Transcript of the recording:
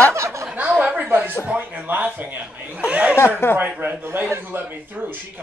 Now everybody's pointing and laughing at me. And I turned bright red. The lady who let me through, she comes.